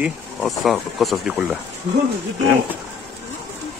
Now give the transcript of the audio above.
خاصة بالقصص دي كلها. فهمت؟